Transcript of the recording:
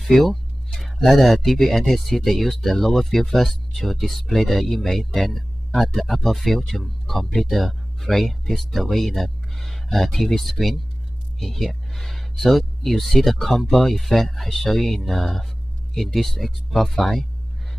Fill. Like the DVNTSC, they use the lower fill first to display the image, then add the upper fill to complete the frame. This is the way in the TV screen in here. So you see the combo effect I show you in this export file.